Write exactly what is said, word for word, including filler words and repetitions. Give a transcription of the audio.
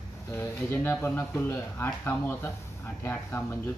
Agenda પરના કુલ આઠ કામો હતા, આઠે આઠ કામ મંજૂર.